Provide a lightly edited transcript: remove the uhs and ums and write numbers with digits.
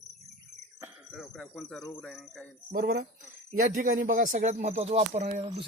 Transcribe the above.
तर काय कोणता रोग नाही, काही नाही. बरोबर आहे. या ठिकाणी बघा, सगळ्यात महत्वाचं वापरणार.